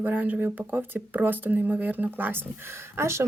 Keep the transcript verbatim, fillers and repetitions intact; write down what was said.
В оранжевій упаковці просто неймовірно класні. А ще